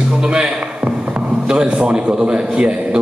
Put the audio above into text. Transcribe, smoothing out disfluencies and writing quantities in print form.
Secondo me, dov'è il fonico? Dov'è? Chi è?